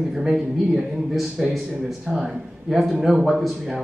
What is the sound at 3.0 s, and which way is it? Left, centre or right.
Speech, centre.